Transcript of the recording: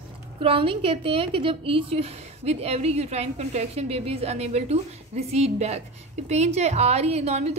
Crowning कहते हैं कि जब each with every uterine contraction baby is unable to recede back, कि पेन चाहे आ रही है नॉर्मली।